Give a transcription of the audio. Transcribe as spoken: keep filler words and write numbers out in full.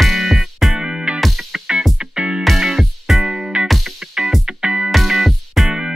(no speech)